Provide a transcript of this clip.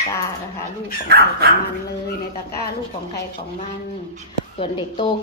ตานะคะ ลูกของใครของมันเลย ในตะกร้าลูกของใครของมัน ส่วนเด็กโต